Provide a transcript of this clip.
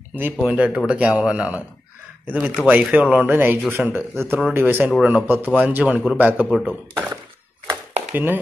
ഇത് ഈ പോയിന്റായിട്ട് ഇവിടെ ക്യാമറ തന്നെയാണ്. ഇത് വിത്ത് വൈഫൈ ഉള്ളതുകൊണ്ട് നൈറ്റ് വിഷൻ ഉണ്ട്. ഇത് ഇത്രയുള്ള ഡിവൈസ് അതിന്റെ കൂടെ ഉണ്ടാവും. 10-15 മണിക്കൂർ ബാക്കപ്പ് കിട്ടും. പിന്നെ.